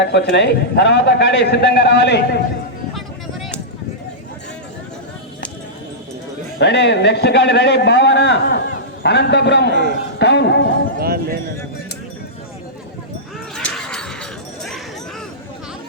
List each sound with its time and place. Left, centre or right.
0.0 s a man's voice: left
2.9 s a sound: centre
6.6 s a man's voice: left
9.6 s a man's voice: right
10.2 s a man's voice: left
11.0 s speech: right
13.6 s a sound: centre